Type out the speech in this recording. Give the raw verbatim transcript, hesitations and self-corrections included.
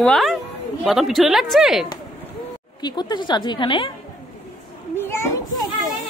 বাবা, পিছনে লাগছে। কি করতে এসেছো আজকে এখানে? বিরিয়ানি খেতে।